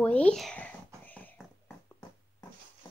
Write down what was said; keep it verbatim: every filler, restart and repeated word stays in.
Oi.